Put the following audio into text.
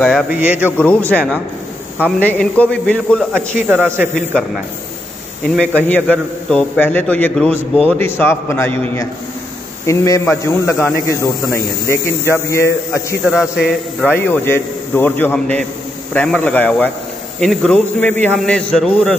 अभी ये जो ग्रूव्स हैं ना, हमने इनको भी बिल्कुल अच्छी तरह से फिल करना है। इनमें कहीं अगर तो पहले तो ये ग्रूव्स बहुत ही साफ़ बनाई हुई हैं, इनमें माजून लगाने की ज़रूरत नहीं है। लेकिन जब ये अच्छी तरह से ड्राई हो जाए, डोर जो हमने प्राइमर लगाया हुआ है, इन ग्रूव्स में भी हमने ज़रूर।